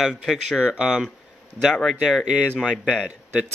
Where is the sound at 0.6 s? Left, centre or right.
Centre.